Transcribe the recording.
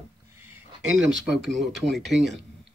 And I'm smoking a little 2010.